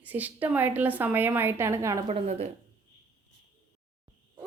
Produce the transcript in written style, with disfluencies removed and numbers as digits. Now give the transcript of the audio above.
ശിഷ്ടമായിട്ടുള്ള സമയമായിട്ടാണ് കാണപ്പെടുന്നത്.